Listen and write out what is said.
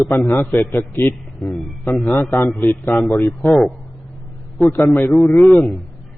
ปัญหาเศรษฐกิจ ปัญหาการผลิตการบริโภค พูดกันไม่รู้เรื่อง